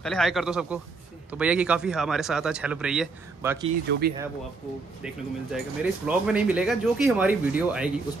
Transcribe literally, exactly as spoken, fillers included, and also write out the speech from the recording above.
पहले हाई कर दो सबको। तो भैया की काफ़ी हमारे साथ आज हेल्प रही है, बाकी जो भी है वो आपको देखने को मिल जाएगा। मेरे इस ब्लॉग में नहीं मिलेगा, जो कि हमारी वीडियो आएगी उस।